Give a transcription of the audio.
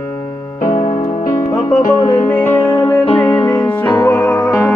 Papa bone ni ene ni minsuwa.